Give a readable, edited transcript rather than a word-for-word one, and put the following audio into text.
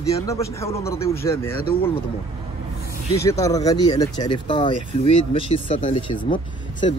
ديالنا باش نحاولوا نرضيو الجميع، هذا هو المضمون. Digital غني على التعريف، طايح fluide، ماشي الساتان اللي تيزمط. سيد.